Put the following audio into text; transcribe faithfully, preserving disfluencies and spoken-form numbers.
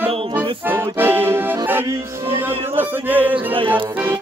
Высокий, вишня белоснежная.